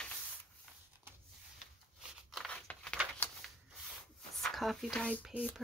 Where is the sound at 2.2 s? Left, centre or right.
Centre.